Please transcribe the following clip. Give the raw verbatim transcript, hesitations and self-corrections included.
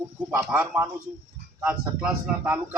ખૂબ ખૂબ આભાર માનું છું. આ સતલાસણા તાલુકા.